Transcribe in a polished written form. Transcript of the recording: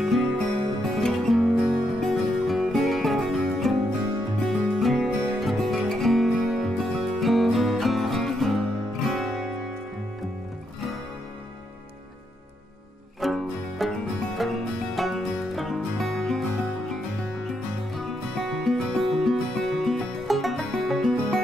(no speech)